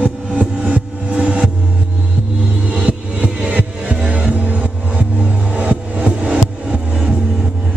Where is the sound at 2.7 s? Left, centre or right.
Right.